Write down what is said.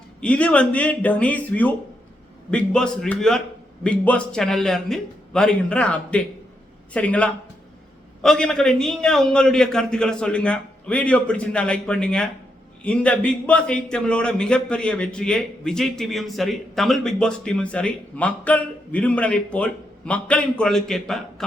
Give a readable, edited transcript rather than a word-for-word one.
இது வந்து Danish view Bigg Boss reviewer Bigg Boss சேனல்ல இருந்து வருகின்ற அப்டேட். சரிங்களா? ஓகே மக்களே, நீங்க உங்களுடைய கருத்துக்களை சொல்லுங்க. வீடியோ பிடிச்சிருந்தா லைக் பண்ணுங்க. இந்த பிக் பாஸ் 8 தமிழோட மிகப்பெரிய வெற்றியே விஜய் டிவியும் சரி, தமிழ் பிக் பாஸ் டீமும் சரி, மக்கள் விரும்பினதை போல் மக்களின் குரலுக்கேற்ப.